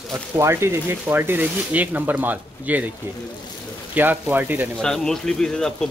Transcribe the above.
और क्वालिटी देखिए, क्वालिटी रहेगी एक नंबर माल। ये देखिए क्या क्वालिटी रहने वाली है। मोस्टली पीसेस आपको।